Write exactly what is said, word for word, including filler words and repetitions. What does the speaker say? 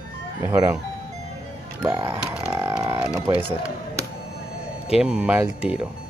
Mejor aún. Bah, no puede ser. Qué mal tiro.